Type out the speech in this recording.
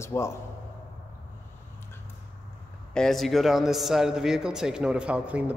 As well. As you go down this side of the vehicle, take note of how clean the